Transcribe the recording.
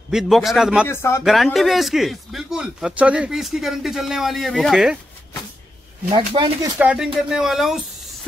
With box का guarantee भी है इसकी? बिल्कुल। अच्छा जी। पीस की गारंटी चलने वाली है भैया। Okay. Neckband की स्टार्टिंग करने वाला हूँ।